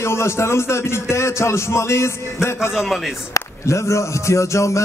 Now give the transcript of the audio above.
Yoldaşlarımızla birlikte çalışmalıyız ve kazanmalıyız. Levra ihtiyaca me.